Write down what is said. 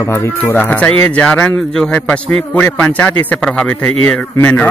प्रभावित हो रहा है। अच्छा, ये जारंग जो है पश्चिमी पूरे पंचायत इससे प्रभावित है, ये मेन रोड।